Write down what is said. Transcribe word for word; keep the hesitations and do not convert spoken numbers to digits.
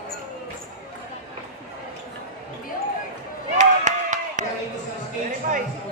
Rito sa stage para sa